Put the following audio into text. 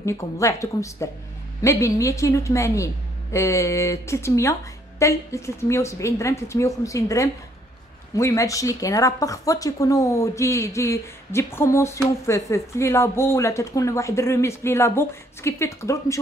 ودنيكم، الله يعطيكم الستر. ما بين 280 300 حتى 370 درهم، 350 درهم. المهم هادشي اللي كاين. راه parfois تيكونوا des promotions في les labos ولا تتكون واحد ال remise في les labos، ce qui fait تقدروا تمشيو.